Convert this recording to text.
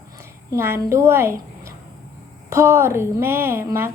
งานด้วย พ่อหรือแม่มัก